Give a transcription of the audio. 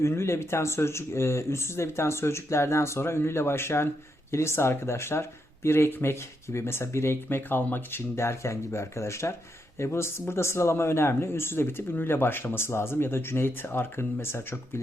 Ünlüyle biten sözcük, ünsüzle biten sözcüklerden sonra ünlüyle başlayan gelirse arkadaşlar, bir ekmek gibi mesela, bir ekmek almak için derken gibi arkadaşlar. Burada sıralama önemli. Ünsüzle bitip ünlüyle başlaması lazım. Ya da Cüneyt Arkın mesela çok.